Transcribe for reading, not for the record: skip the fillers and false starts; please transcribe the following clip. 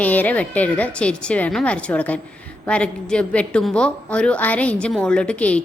നേരെ വെട്ടരുത്, ചെരിച്ച് വേണം വരച്ചു കൊടുക്കാൻ. വെട്ടുമ്പോൾ ഒരു അര ഇഞ്ച് മുകളിലോട്ട്.